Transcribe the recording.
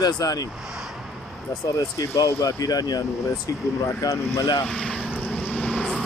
دەزانی لەسەر ڕێچکەی باو و باپیرانیان و ڕێچکەی گومڕاکان و مەلا.